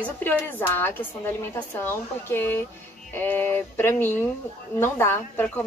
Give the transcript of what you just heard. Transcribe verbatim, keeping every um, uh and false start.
Priorizar a questão da alimentação, porque é, pra mim não dá pra comer.